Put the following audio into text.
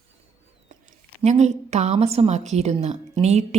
ഞങ്ങൾ താമസമാക്കിയിരുന്ന നീട്ടി.